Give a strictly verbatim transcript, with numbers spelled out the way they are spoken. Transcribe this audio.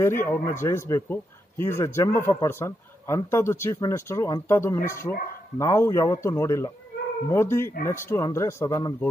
ಸೇರಿ ಅವ್ರನ್ನ ಜಯಿಸಬೇಕು. He is a gem of a person. ಅಂಥದ್ದು ಚೀಫ್ ಮಿನಿಸ್ಟರು, ಅಂಥದ್ದು ಮಿನಿಸ್ಟ್ರು ನಾವು ಯಾವತ್ತೂ ನೋಡಿಲ್ಲ. ಮೋದಿ ನೆಕ್ಸ್ಟು ಅಂದರೆ ಸದಾನಂದ ಗೌಡ.